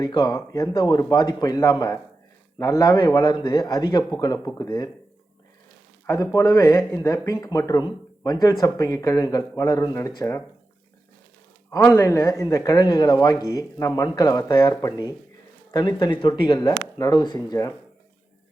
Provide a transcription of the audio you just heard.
வரைக்கும் எந்த ஒரு பாதிப்பும் இல்லாமல் நல்லாவே வளர்ந்து அதிக பூக்களை பூக்குது. அது போலவே இந்த பிங்க் மற்றும் மஞ்சள் சம்பங்கி கிழங்குகள் வளரும்னு நினச்சேன். ஆன்லைனில் இந்த கிழங்குகளை வாங்கி நான் மண்கலவை தயார் பண்ணி தனித்தனி தொட்டிகளில் நடவு செஞ்சேன்.